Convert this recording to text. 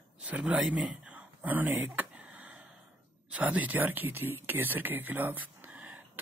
सरबराही में उन्होंने एक साजिश तैयार की थी कैसर के खिलाफ।